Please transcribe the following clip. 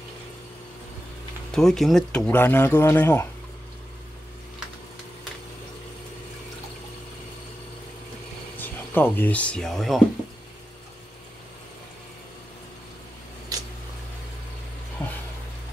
都已经咧堵烂啊，阁按呢吼，够热潲的吼。